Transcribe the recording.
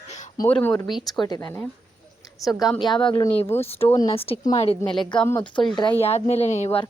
ಮೂರು ಮೂರು ಬೀಡ್ಸ್ ಕೊಟ್ಟಿದ್ದಾನೆ. ಸೊ ಗಮ್ ಯಾವಾಗಲೂ ನೀವು ಸ್ಟೋನ್ನ ಸ್ಟಿಕ್ ಮಾಡಿದ ಮೇಲೆ ಗಮ್ ಅದು ಫುಲ್ ಡ್ರೈ ಆದಮೇಲೆ ನೀವು ವರ್ಕ್.